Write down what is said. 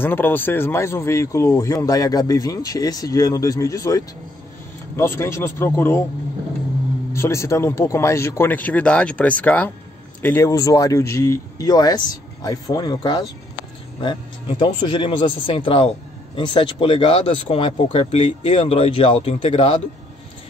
Trazendo para vocês mais um veículo Hyundai HB20, esse de ano 2018. Nosso cliente nos procurou solicitando um pouco mais de conectividade para esse carro. Ele é usuário de iOS, iPhone no caso, né? Então sugerimos essa central em 7 polegadas com Apple CarPlay e Android Auto integrado.